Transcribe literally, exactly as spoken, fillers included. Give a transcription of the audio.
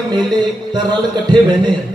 میلے تاں رل اکٹھے بہندے آ۔